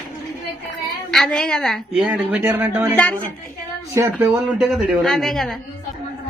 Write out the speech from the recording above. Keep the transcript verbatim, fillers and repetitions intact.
అదే కదా. ఏ అడిగి పెట్టారంటే మరి? చెప్పే వాళ్ళు ఉంటే కదా ఎవరన్నా. అదే కదా.